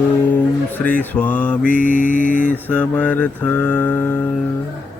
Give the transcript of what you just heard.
Om Shri Swami Samarth.